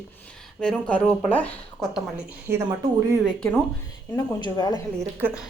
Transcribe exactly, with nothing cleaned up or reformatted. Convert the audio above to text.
வெறும் கருவேப்பிலை, கொத்தமல்லி இதை மட்டும் உருவி வைக்கணும். இன்னும் கொஞ்சம் வேலைகள் இருக்குது.